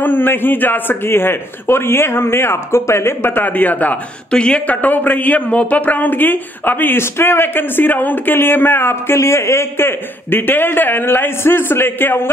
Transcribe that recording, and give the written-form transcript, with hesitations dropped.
नहीं जा सकी है और ये हमने आपको पहले बता दिया था। तो ये कट ऑफ रही है mop up round की। अभी stray vacancy round के लिए मैं आपके लिए एक डिटेल्ड एनालिसिस लेके आऊंगा।